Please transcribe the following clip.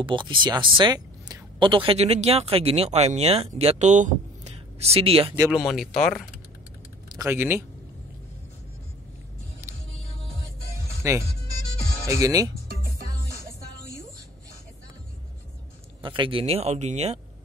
Kisi AC. Untuk head unitnya kayak gini, OM-nya dia tuh CD ya, dia belum monitor. Kayak gini. Nih, kayak gini. Nah, kayak gini audionya.